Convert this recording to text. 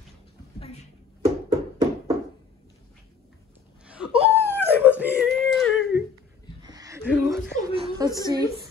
Oh, they must be here. Let's see.